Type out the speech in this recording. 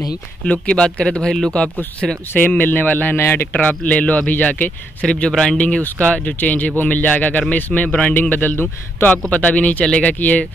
नहीं। लुक की बात करें तो भाई लुक आपको सेम मिलने वाला है। नया ट्रैक्टर आप ले लो अभी जाके, सिर्फ जो ब्रांडिंग है उसका जो चेंज है वो मिल जाएगा। अगर मैं इसमें ब्रांडिंग बदल दूं तो आपको पता भी नहीं चलेगा कि ये।